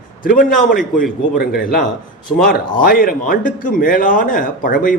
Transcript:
திருவண்ணாமலை கோயில் கோபுரங்கள் எல்லாம் சுமார் 1000 ஆண்டுக்கு மேலான பழமை.